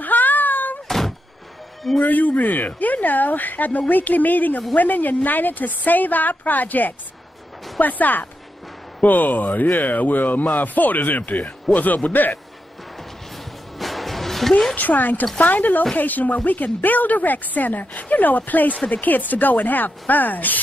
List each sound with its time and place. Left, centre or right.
0.0 s a sound: left
0.8 s thunk: centre
2.0 s a woman's voice: left
13.7 s music: centre
14.8 s a woman's voice: left